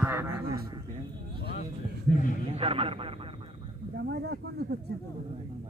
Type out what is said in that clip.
জামাইরা কোন করছে?